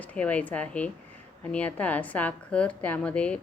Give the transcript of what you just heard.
ठेवायचा आहे. आणि आता साखर त्यामध्ये.